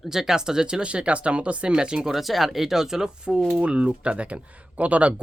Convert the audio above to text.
যে কাজটা যে ছিল সেই কাজটার মতো সেম ম্যাচিং করেছে। আর এইটা হচ্ছিল ফুল লুকটা, দেখেন কতটা।